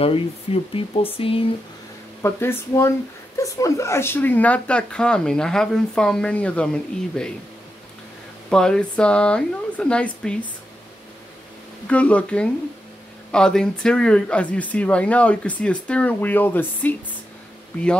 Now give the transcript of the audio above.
Very few people seen. But this one's actually not that common. I haven't found many of them on eBay. But it's, you know, it's a nice piece. Good looking. The interior, as you see right now, you can see a steering wheel, the seats beyond.